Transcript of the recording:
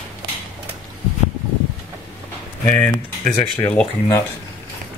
And there's actually a locking nut.